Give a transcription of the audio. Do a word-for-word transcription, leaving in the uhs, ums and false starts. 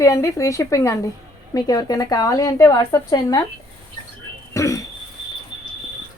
అండి, free shipping అండి. మీకు ఎవరికైనా కావాలి అంటే వాట్సాప్ చేయండి మ్యామ్.